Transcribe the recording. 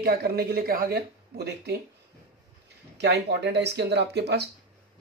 क्या करने के लिए कहा गया वो देखते हैं, क्या इंपॉर्टेंट है इसके अंदर आपके पास।